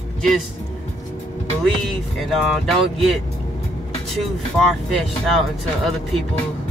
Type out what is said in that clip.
Just believe and don't get too far-fetched out into other people.